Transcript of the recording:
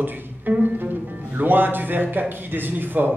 Loin du vert kaki des uniformes.